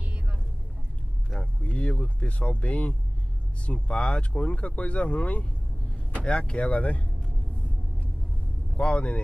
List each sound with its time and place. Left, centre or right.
1.4 s a sound: left
3.6 s speech: left
8.7 s speech: left